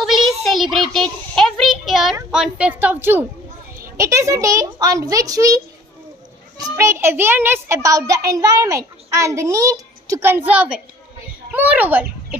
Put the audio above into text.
Globally celebrated every year on 5th of June. It is a day on which we spread awareness about the environment and the need to conserve it. Moreover, it